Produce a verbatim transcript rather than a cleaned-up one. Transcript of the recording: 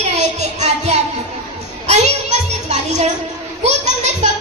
રહે તે આધ્યાત્મ. અહીં ઉપસ્થિત વાલીજનો, હું તમને ફક્ત.